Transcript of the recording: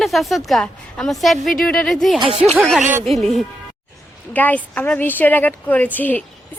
সাসতকা আমার স্যাড ভিডিওটারে তুই হাস্যকর বানিয়ে দিলি। গাইস, আমরা বিশ্ব রেকর্ড করেছি।